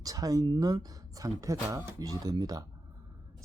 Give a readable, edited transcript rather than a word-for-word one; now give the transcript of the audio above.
차 있는 상태가 유지됩니다.